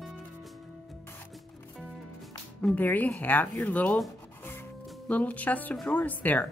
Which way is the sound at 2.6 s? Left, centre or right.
Left.